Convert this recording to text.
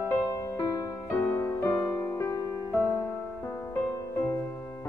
(no speech)